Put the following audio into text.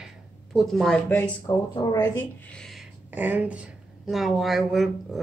Put my base coat already, and now I will